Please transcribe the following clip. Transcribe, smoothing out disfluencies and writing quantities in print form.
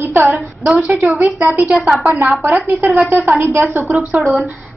इतर 224 जातीच्या सापांना परत निसर्गाच्या सानिध्यात सुखरूप सोडून.